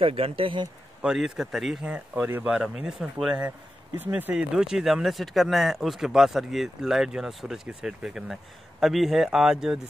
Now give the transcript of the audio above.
का घंटे हैं और ये इसका तारीख है और ये 12 महीने इसमें पूरे हैं। इसमें से ये दो चीज़ हमने सेट करना है, उसके बाद सर ये लाइट जो है ना सूरज की साइड पे करना है। अभी है आज।